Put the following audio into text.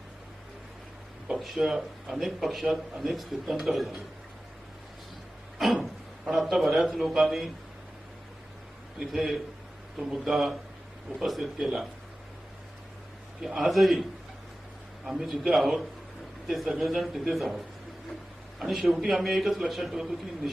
पक्ष, अनेक पक्षात अनेक स्थित्यंतर झाले, पण आता बऱ्याच लोकांनी इथे तो मुद्दा उपस्थित केला की आजही आम्ही जिथे आहोत ते सगळेजण तिथेच आहोत. आणि शेवटी आम्ही एकच लक्षात ठेवतो की.